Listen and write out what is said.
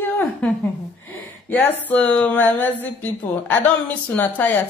Yes, so my amazing people, I don miss una tire.